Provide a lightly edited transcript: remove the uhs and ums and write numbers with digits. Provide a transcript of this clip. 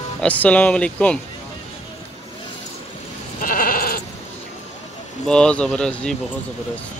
अस्सलाम वालेकुम। बहुत ज़बरदस्त जी, बहुत ज़बरदस्त।